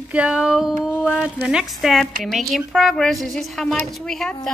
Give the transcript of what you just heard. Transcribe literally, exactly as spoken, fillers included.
Go uh, to the next step. We're making progress. This is how much we have done.